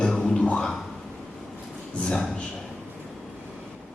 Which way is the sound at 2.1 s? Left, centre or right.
Centre.